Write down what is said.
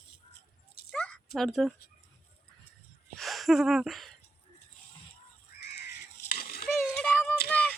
അടുത്ത്.